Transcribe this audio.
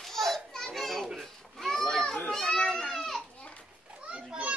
You get to open it. I like this. What'd you get?